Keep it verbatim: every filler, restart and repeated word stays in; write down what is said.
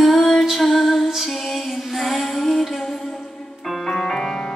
펼쳐진 내일을.